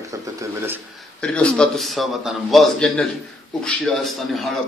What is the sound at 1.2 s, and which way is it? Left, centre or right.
A man's voice, centre.